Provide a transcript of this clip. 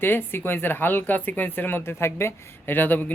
সিকোয়েন্সের হালকা সিকোয়েন্সের মধ্যে থাকবে। এটা তো।